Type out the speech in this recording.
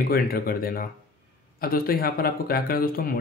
को एंटर कर देना। अब दोस्तों यहाँ पर आपको क्या करना है दोस्तों,